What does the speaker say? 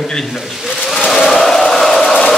Kili hina.